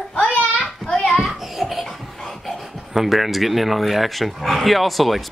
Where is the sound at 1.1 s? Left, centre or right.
Centre.